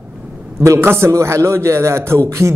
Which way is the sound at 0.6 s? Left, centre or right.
Right.